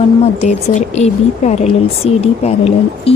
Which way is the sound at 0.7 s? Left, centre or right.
Left.